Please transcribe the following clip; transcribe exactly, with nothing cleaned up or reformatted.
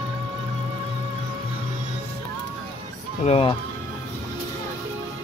Ano mo?